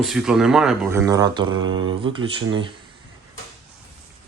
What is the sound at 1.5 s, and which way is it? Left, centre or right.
Mantra, right.